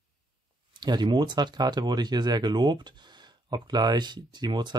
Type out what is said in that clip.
Ja, die Mozart-Karte wurde hier sehr gelobt, obgleich die Mozart